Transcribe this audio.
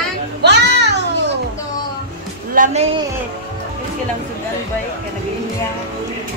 Wow! Lami! Kailang sudan bay kay nag-inya.